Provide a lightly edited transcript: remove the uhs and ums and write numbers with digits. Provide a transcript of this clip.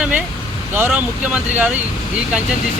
గౌరవ ముఖ్యమంత్రి గారు ఈ కంచెను తీసి.